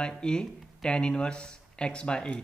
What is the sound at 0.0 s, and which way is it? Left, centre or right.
Speech, centre.